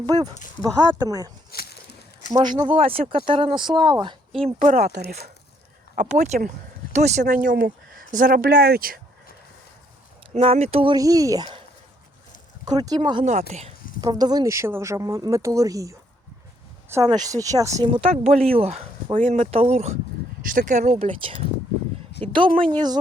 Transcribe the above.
Зробив багатими можновладців Катеринослава і імператорів. А потім досі на ньому заробляють на металургії круті магнати. Правда, винищили вже металургію. Саныч свій час йому так боліло, бо він металург, що таке роблять. І домені.